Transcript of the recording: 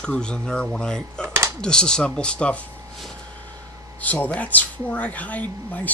Screws in there when I disassemble stuff. So that's where I hide my